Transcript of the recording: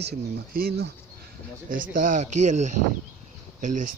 Me imagino. Está aquí el